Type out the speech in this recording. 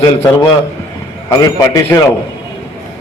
असेल, सर्व आम्ही पाठीशी राहू.